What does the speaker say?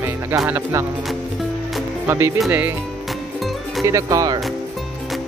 May naghahanap ng mabibili. See the car.